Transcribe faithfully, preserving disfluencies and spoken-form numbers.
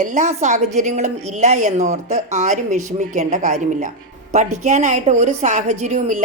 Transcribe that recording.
എല്ലാ സാഹചര്യങ്ങളും ഇല്ല എന്നോർത്ത് ആരും വിഷമിക്കേണ്ട കാര്യമില്ല. പഠിക്കാനായിട്ട് ഒരു സാഹചര്യവുമില്ല.